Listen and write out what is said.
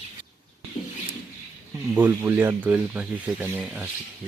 বুলবুলি আর দোয়েল পাখি সেখানে আছে।